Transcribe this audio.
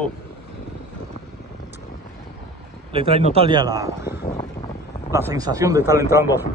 Le trae nostalgia la sensación de estar entrando a su